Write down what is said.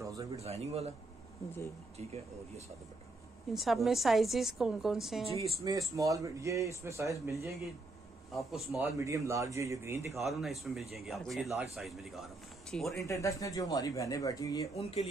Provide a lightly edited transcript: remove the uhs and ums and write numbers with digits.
Trouser भी designing वाला। जी। ठीक है, और ये सादा दुपट्टा। इन सब में साइजेस कौन कौन से हैं? जी, इसमें स्मॉल, ये इसमें साइज मिल जाएंगे आपको, small, medium, large. ये ग्रीन दिखा रहा हूँ ना, इसमें मिल जाएंगे आपको। ये लार्ज साइज में दिखा रहा हूँ। और इंटरनेशनल जो हमारी बहनें बैठी हुई हैं, उनके लिए।